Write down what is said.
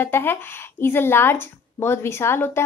जाता है। Is a large, बहुत विशाल होता है।